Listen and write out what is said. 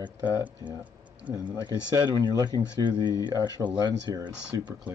That, yeah. And like I said, when you're looking through the actual lens here, it's super clear.